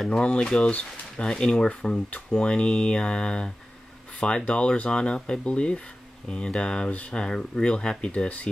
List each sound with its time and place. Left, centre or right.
0.1 s speech: centre